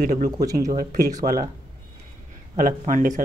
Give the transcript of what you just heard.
PW coaching जो है physics वाला, अलख पांडे सर।